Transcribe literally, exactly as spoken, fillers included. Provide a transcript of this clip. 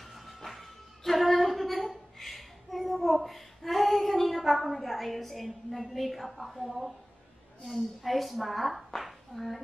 Charan! Ay, nako. Ay, kanina pa ako nag-aayos and nag-makeup ako. And ayos ba? Uh,